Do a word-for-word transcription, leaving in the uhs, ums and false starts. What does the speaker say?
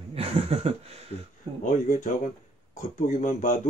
어, 이거 저건 겉보기만 봐도.